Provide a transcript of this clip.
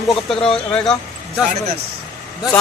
को कब तक रहेगा? 10 बजे। 10:30।